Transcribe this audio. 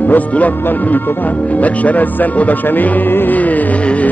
Mozdulatlan ül tovább, meg se rezzen, oda se néz.